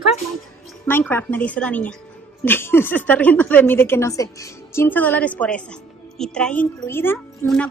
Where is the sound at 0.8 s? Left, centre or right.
Centre.